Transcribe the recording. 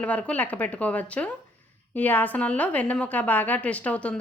వరకు లెక్క పెట్టుకోవచ్చు. ఈ ఆసనంలో వెన్నెముక బాగా ట్విస్ట్ అవుతుంది.